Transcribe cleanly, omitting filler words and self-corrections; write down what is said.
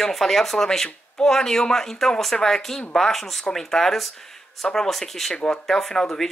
Eu não falei absolutamente porra nenhuma, então você vai aqui embaixo nos comentários, só pra você que chegou até o final do vídeo.